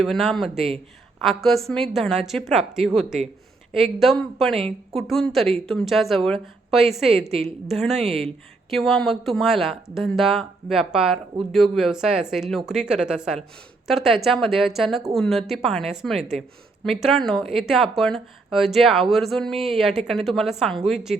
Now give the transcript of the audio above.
जीवनामध्ये आकस्मिक धनाची प्राप्ती होते. एकदमपणे कुठून तरी तुमच्याजवळ पैसे येतील, धन येईल किंवा मग तुम्हाला धंदा, व्यापार, उद्योग, व्यवसाय असेल, नोकरी करत असाल तर त्याच्यामध्ये अचानक उन्नती पाहण्यास मिळते. मित्रांनो, येथे आपण जे आवर्जून मी या ठिकाणी तुम्हाला सांगू इच्छिते.